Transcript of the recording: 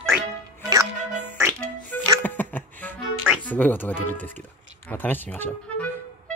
すごい音が出るんですけど、まあ、試してみましょう。